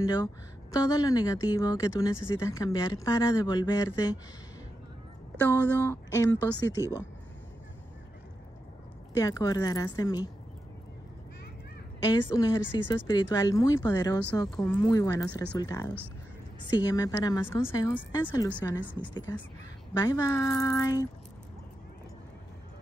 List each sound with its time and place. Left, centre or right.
0.0 s speech: centre
5.4 s speech: centre
9.1 s speech: centre
12.0 s speech: centre